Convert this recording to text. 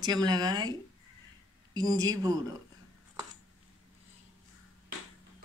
பச்சை மிளகாய், இஞ்சி பூடு.